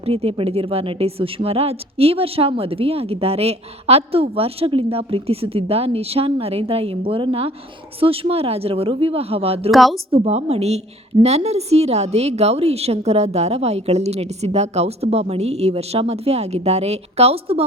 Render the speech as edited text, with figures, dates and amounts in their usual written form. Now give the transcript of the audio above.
ಜನಪ್ರಿಯತೆ ಪಡೆದಿರುವ ನಟಿ ಸುಷ್ಮಾ ರಾಜ್ ಈ ವರ್ಷ ಮದುವೆಯಾಗಿದ್ದಾರೆ. 10 ವರ್ಷಗಳಿಂದ ಪ್ರೀತಿಸುತ್ತಿದ್ದ ನಿಶಾನ್ ನರೇಂದ್ರ ಎಂಬುವರನ್ನ ಸುಷ್ಮಾ ರಾಜ್ರವರು ವಿವಾಹವಾದರು. ಕೌಸ್ತುಭ ಮಣಿ. ನನ್ನರಸಿ ರಾಧೆ, ಗೌರಿ ಶಂಕರ ಧಾರಾವಾಹಿಗಳಲ್ಲಿ ನಟಿಸಿದ್ದ ಕೌಸ್ತುಭ ಮಣಿ ಈ ವರ್ಷ ಮದುವೆ ಆಗಿದ್ದಾರೆ. ಕೌಸ್ತುಭ.